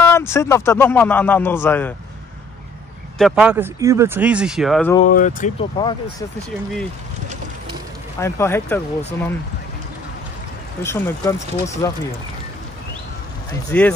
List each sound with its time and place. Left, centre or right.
0.0 s speech: centre
3.2 s speech: centre
5.1 s speech: left
8.2 s speech: centre
10.8 s speech: centre
13.5 s speech: centre